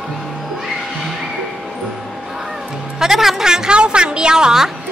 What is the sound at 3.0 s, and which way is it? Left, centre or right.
A woman's voice, centre.